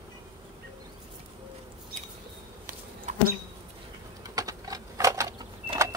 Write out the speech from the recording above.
(no speech)